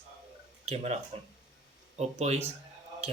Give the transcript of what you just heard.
Camera phone. Oppo is.